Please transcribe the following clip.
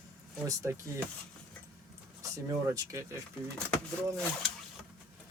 Ось такі сімерочки FPV дрони.